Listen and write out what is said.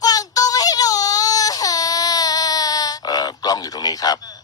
กวางตุ้งให้หนู กล้องอยู่ตรงนี้ครับ